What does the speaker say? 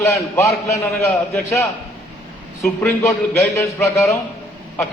Land park land అనగా అధ్యక్ష, supreme court guide lines ప్రకారం.